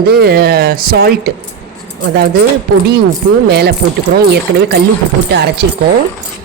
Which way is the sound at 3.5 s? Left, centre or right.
Right.